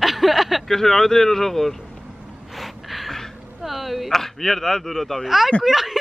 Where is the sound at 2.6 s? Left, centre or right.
Centre.